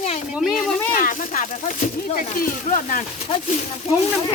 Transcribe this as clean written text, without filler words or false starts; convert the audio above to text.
บ่มี บ่มี มันขาดไป เขาฉีก มีแต่ฉีกโลดนั่น เขาฉีกน้ำแข็ง ถุงน้ำแข